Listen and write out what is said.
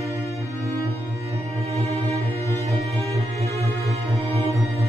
(no speech)